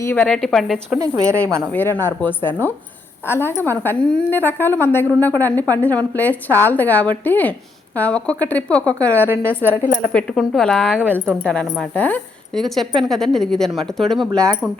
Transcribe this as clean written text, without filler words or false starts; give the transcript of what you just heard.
ఈ వెరైటీ పండించుకుంటే ఇంక వేరే మనం వేరే నారు పోసాను. అలాగే మనకు అన్ని రకాలు మన దగ్గర ఉన్నా కూడా అన్ని పండించడం మన ప్లేస్ చాలదు కాబట్టి ఒక్కొక్క ట్రిప్ ఒక్కొక్క రెండేసి వెరైటీలు అలా పెట్టుకుంటూ అలాగే వెళ్తుంటాను అనమాట. ఇది చెప్పాను కదండి, ఇది అనమాట తొడిమ బ్లాక్ ఉంటుంది.